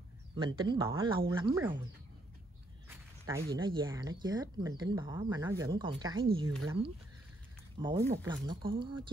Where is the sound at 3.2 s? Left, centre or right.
Centre.